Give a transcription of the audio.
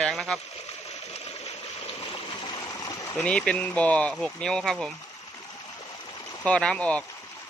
งนะครับ ตัวนี้เป็นบ่อ6 นิ้วครับผม ท่อน้ำออก